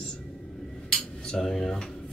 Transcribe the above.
So, you know.